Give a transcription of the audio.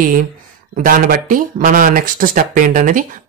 దాన్ని బట్టి మన నెక్స్ట్ స్టెప్ ఏంటనేది.